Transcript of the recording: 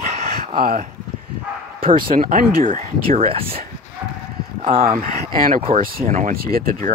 person under duress. And of course, you know, once you get the